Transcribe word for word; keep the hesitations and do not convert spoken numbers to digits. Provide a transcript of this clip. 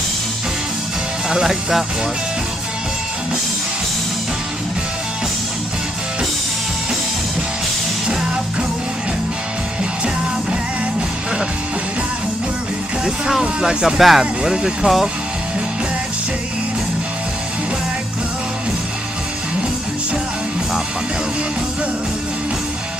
I like that one. This sounds like a band. What is it called? Ah, fuck, I don't remember.